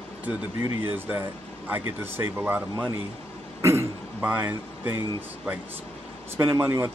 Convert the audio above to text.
The beauty is that I get to save a lot of money buying things, like spending money on